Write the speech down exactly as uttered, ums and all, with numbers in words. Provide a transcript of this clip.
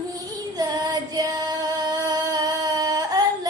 إذا جاء.